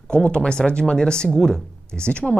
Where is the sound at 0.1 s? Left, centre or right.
Left.